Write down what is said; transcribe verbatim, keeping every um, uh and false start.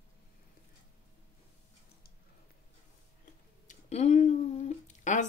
М-м-м, а.